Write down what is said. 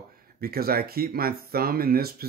Because I keep my thumb in this position.